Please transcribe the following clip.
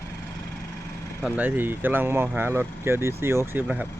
ท่านใดที่กำลังมองหารถเกียว DC 60นะครับ